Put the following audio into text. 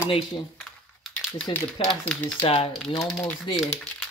Nation, this is the passenger side. We almost there.